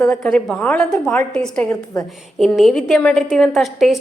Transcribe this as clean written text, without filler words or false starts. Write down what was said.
ಕರೆ ಭಾಳ ಅಂದ್ರೆ ಭಾಳ ಟೇಸ್ಟಾಗಿರ್ತದೆ. ಇನ್ನು ನೈವೇದ್ಯ ಮಾಡಿರ್ತೀವಿ ಅಂತ ಅಷ್ಟು ಟೇಸ್ಟ್.